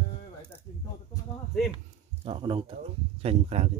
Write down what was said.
ដកក្នុងទឹកចេញមកក្រៅទៀត។